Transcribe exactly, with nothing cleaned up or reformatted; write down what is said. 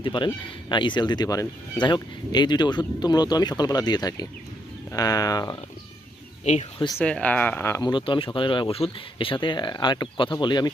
দিতে পারেন, ইসেল দিতে পারেন। যাই হোক, এই দুটো ওষুধ তো মূলত আমি সকালবেলা দিয়ে থাকি। এই হচ্ছে মূলত আমি সকালের ওষুধ। এর সাথে আরেকটা কথা বলি, আমি।